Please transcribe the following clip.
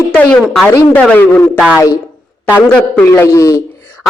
அனைத்தையும் அறிந்தவள் உன் தாய். தங்கப்பிள்ளையே.